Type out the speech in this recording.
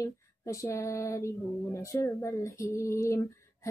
فشاربون شرب الهيم.